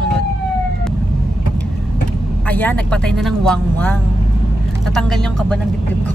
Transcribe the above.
Sunod. Ayan, nagpatay na ng wangwang. Natanggal yung kaba ng dibdib ko.